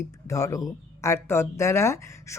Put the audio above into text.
ধরো, আর তদ্বারা।